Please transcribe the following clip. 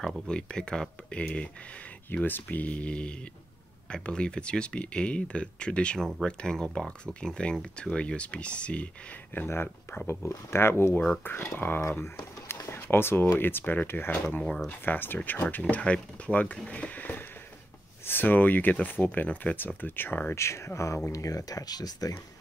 Probably pick up a USB, I believe it's USB-A, the traditional rectangle box looking thing, to a USB-C, and that will work. Also, it's better to have a more faster charging type plug, so you get the full benefits of the charge when you attach this thing.